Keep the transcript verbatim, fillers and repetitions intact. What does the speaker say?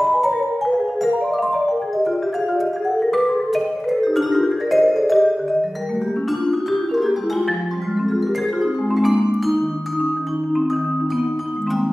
(no speech)